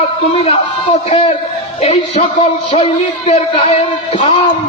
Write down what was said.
তুমি রাজপথের এই সকল সৈনিকদের গায়ের ঘাম।